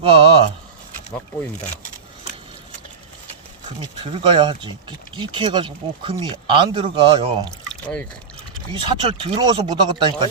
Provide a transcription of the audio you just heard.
막 보인다. 금이 들어가야 하지. 이렇게 해가지고 금이 안 들어가요. 아이, 이 사철 더러워서 못 하겠다니까.